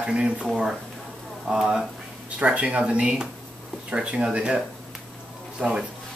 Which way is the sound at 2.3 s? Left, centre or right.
Right.